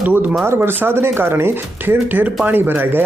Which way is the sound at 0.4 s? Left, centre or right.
Right.